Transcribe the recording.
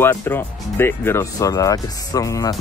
4 de grosor. La verdad que son unas